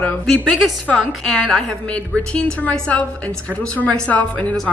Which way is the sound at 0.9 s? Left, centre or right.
Centre.